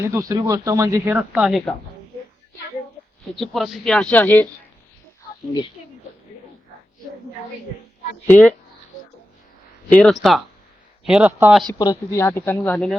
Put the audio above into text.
आणि दुसरी गोष्ट म्हणजे हे रस्ता आहे का, त्याची परिस्थिती अशी आहे. हे रस्ता अशी परिस्थिती या ठिकाणी झालेली आहे.